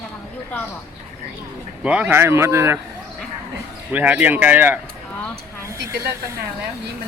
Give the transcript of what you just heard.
อยู่ต่อบ่ บอกขายหมดเลยนะ ไปหาเลี้ยงไก่อะ อ๋อขาย จริงจะเลิกตั้งนานแล้วนี้มัน